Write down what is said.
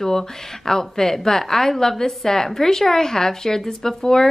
Outfit, but I love this set. I'm pretty sure I have shared this before.